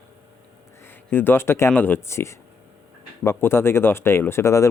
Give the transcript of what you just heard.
কিন্তু 10টা কেন ধরছি বা কোথা থেকে 10টা এলো সেটা তাদের।